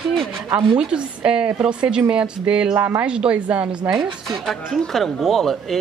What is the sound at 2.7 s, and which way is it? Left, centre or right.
Speech, right.